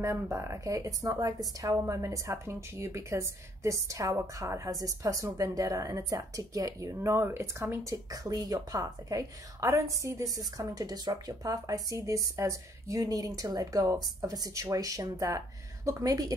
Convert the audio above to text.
Remember, okay, it's not like this Tower moment is happening to you because this Tower card has this personal vendetta and it's out to get you. No, it's coming to clear your path, okay? I don't see this as coming to disrupt your path. I see this as you needing to let go of a situation that, look, maybe